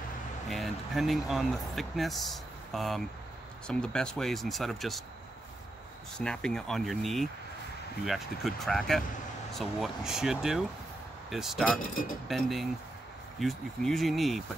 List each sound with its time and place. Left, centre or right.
0.5 s speech: centre
6.1 s speech: centre
11.9 s speech: left
12.3 s speech: centre